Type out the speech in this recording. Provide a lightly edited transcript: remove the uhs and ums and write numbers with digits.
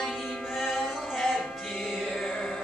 Metal headgear.